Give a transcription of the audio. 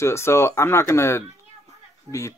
So I'm not gonna be